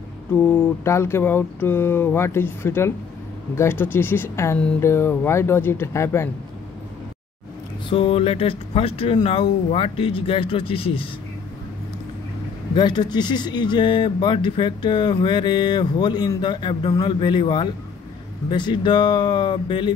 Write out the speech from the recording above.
To talk about what is fetal gastroschisis and why does it happen. So let us first now what is gastroschisis. Gastroschisis is a birth defect where a hole in the abdominal belly wall basis the belly.